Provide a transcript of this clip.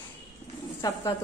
सबका।